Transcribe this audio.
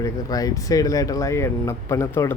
Right സൈഡിലായിട്ടുള്ള എണ്ണപ്പനത്തോട്ടം.